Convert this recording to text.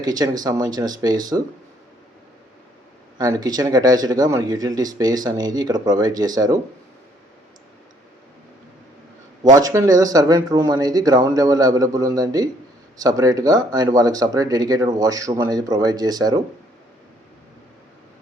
కిచెన్కి సంబంధించిన space and కిచెన్కి అటాచ్డ్గా మనకి యూటిలిటీ స్పేస్ అనేది ఇక్కడ ప్రొవైడ్ చేశారు. వాచ్మెన్ లేదా సర్వెంట్ రూమ్ అనేది ground level available ఉందండి సపరేట్గా. అండ్ వాళ్ళకి separate dedicated washroom అనేది ప్రొవైడ్ చేశారు.